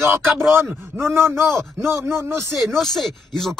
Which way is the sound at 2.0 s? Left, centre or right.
Right.